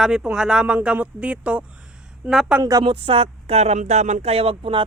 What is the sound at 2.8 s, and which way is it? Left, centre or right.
Speech, right.